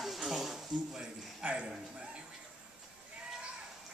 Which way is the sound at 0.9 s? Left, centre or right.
Right.